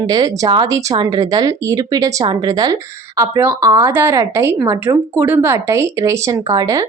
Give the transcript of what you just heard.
2 ஜாதி சான்றிதழ், இருப்பிடச் சான்றிதழ், அப்புறம் ஆதார் அட்டை மற்றும் குடும்ப அட்டை, ரேஷன் கார்டு.